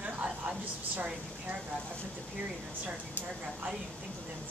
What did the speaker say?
I'm just starting a new paragraph. I put the period and I started a new paragraph. I didn't even think of them as